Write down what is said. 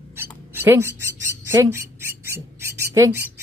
King, King, King.